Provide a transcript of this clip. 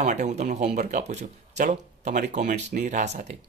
માટે હું તમને હોમવર્ક આપું છું. ચલો, તમારી કોમેન્ટ્સની રાહ સાથે.